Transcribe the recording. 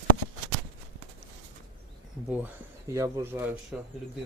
Бо я вважаю, що людина.